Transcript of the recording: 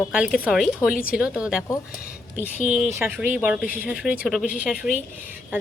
কালকে সরি হোলি ছিল। তো দেখো পিসি শাশুড়ি, বড় পিসি শাশুড়ি, ছোটো পিসি শাশুড়ি।